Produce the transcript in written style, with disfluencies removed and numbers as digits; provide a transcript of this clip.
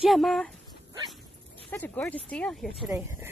Gemma! Such a gorgeous day out here today.